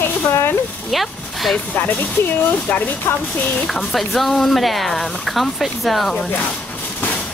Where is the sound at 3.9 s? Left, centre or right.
Centre.